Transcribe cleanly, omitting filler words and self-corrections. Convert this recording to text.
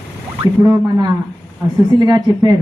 ఇప్పుడు మన సుశీల్ గారు చెప్పారు.